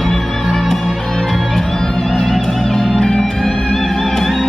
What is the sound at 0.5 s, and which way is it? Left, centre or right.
Music, centre.